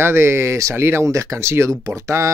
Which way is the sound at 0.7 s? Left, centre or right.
Right.